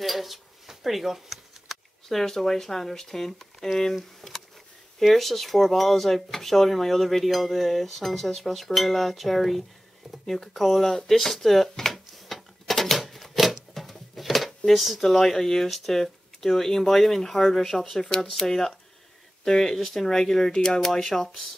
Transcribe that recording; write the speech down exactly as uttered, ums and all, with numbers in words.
It's pretty good. So there's the Wastelanders tin. Um, here's just four bottles I showed in my other video, the Sunset Sarsaparilla, Cherry, Nuka Cola. This is the this is the light I use to do it. You can buy them in hardware shops, I forgot to say that. They're just in regular D I Y shops.